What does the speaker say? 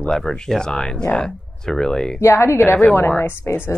Leverage design to really Yeah, how do you get everyone in nice spaces?